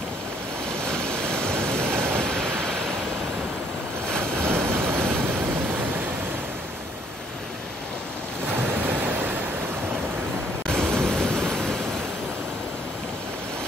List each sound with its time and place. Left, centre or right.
0.8 s waves: centre
2.0 s waves: right
2.2 s waves: centre
4.2 s vehicle: right
5.4 s waves: right
8.5 s waves: right
10.7 s waves: centre